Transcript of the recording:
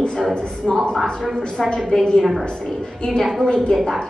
So it's a small classroom for such a big university. You definitely get that.